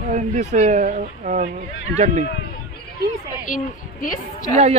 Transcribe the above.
In this journey? In this? Yeah.